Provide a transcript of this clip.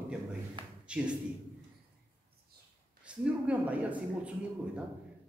Putem noi cinsti. Să ne rugăm la El, să-i mulțumim Lui, da?